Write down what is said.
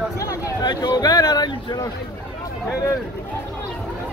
Oga yana rali kenan.